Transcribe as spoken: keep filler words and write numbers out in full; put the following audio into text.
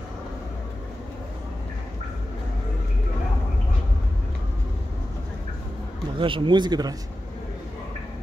Bagajă muzică, dragi.